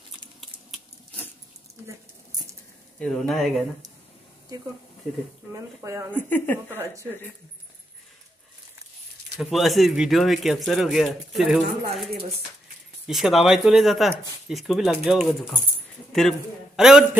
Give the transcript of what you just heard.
ये रोना आएगा ना। देखो। ठीक है। मैंने तो कोई आना, वो तो अच्छी हो रही। वो ऐसे वीडियो में कैप्चर हो गया तेरे वो। लाग रही है बस। इसका दवाई तो ले जाता, इसको भी लग गया होगा जुकाम तेरे। अरे वो।